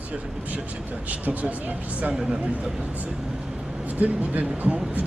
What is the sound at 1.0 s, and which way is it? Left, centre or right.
Speech, right.